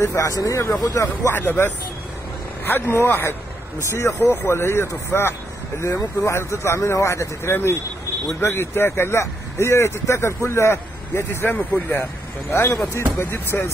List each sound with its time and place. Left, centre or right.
0.0 s speech: left
1.3 s speech: left
11.9 s speech: left